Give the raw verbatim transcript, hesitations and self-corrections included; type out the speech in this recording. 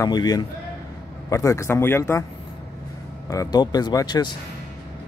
Muy bien. Aparte de que está muy alta, para topes, baches.